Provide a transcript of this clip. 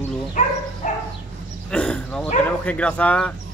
Vamos, tenemos que engrasar.